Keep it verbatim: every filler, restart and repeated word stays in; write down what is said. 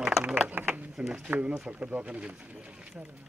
Next ఏదైనా సర్కార్ దవాఖానకి తెలుస్తుంది.